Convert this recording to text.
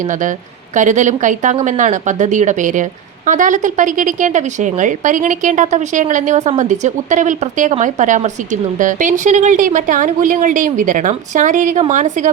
കരുതലും കൈത്താങ്ങുമെന്നാണ് പദ്ധതിയുടെ പേര്. അദാലത്തിൽ പരിഗണിക്കേണ്ട വിഷയങ്ങൾ, പരിഗണിക്കേണ്ടാത്ത വിഷയങ്ങൾ എന്നിവ സംബന്ധിച്ച് ഉത്തരവിൽ പ്രത്യേകമായി പരാമർശിക്കുന്നുണ്ട്. പെൻഷനുകളുടെയും മറ്റ് ആനുകൂല്യങ്ങളുടെയും വിതരണം, ശാരീരിക മാനസിക